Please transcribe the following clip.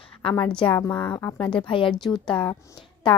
আমার জামা, আপনাদের ভাইয়ার জুতা।